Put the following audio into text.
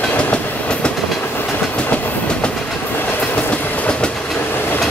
(no speech)